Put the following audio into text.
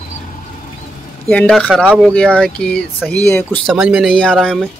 ये अंडा ख़राब हो गया है कि सही है, कुछ समझ में नहीं आ रहा है हमें।